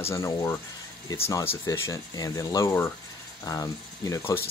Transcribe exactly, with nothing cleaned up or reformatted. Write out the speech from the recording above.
or it's not as efficient, and then lower, um, you know, close to